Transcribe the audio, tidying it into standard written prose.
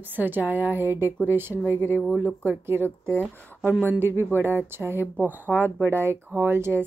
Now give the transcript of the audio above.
सजाया है, डेकोरेशन वगैरह वो लोग करके रखते हैं। और मंदिर भी बड़ा अच्छा है, बहुत बड़ा एक हॉल जैसा।